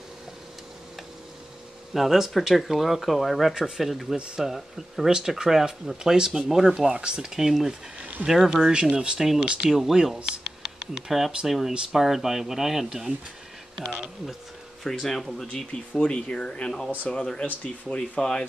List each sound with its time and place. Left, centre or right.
2.0 s speech: centre
3.5 s speech: centre
3.8 s speech: centre; by 7.3 s right
7.3 s speech: centre
8.0 s a sound: right
8.3 s speech: centre
8.9 s speech: right
9.7 s speech: centre
10.1 s computer keyboard: centre
11.1 s speech: centre
14.8 s speech: centre
15.9 s speech: left